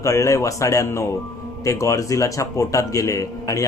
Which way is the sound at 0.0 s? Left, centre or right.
Left.